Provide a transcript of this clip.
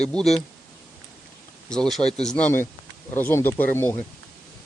Буде. Залишайтесь з нами, разом до перемоги.